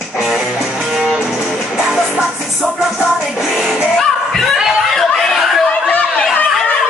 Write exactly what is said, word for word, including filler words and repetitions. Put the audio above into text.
Tanto spazio sopra zone.